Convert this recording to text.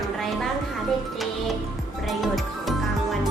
ไรบ้างคะเด็กๆ ประโยชน์ของกลางวัน